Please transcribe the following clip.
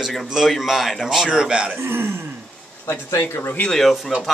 Are going to blow your mind. I'm sure about it. I'd like to thank Rogelio from El